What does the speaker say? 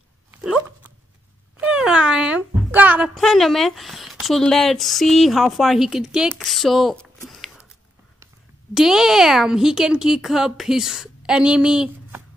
Look, here I am, got a Pandaman. So let's see how far he can kick. So damn, he can kick up his enemy.